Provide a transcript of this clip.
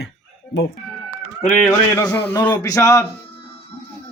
ওরে ওরে নর পিসাদ।